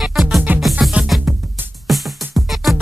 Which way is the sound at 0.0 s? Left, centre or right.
Centre.